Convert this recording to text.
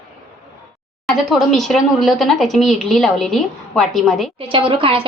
माझं थोडं मिश्रण उरलं होतं ना, त्याची मी इडली लावलेली वाटीमध्ये. त्याच्याबरोबर खाण्यासाठी.